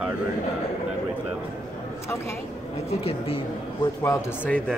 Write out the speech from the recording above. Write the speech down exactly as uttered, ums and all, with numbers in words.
Hardware in a, in a great level. Okay. I think it'd be worthwhile to say that.